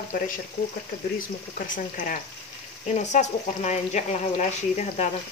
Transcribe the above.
Pressure cookerka bariis ma ku karsan karaa? Inuu saas u qornaayaan jeclahay walaashayda haddaadan.